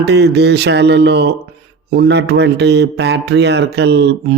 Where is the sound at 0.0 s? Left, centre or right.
Right.